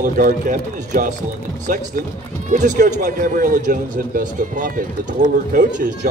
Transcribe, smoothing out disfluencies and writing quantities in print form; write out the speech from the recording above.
Color Guard captain is Jocelyn Sexton, which is coached by Gabriella Jones and Vesta Profit. The twirler coach is